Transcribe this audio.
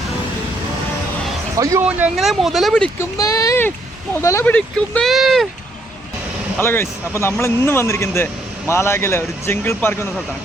അയ്യോ, ഞങ്ങളെ മുതല പിടിക്കുന്നേ, മുതല പിടിക്കുന്നേ. ഹലോ ഗൈസ്, അപ്പോൾ നമ്മൾ ഇന്ന് വന്നിരിക്കുന്നത് മാലാഗയിലെ ഒരു ജംഗിൾ പാർക്ക് എന്ന സ്ഥലത്താണ്.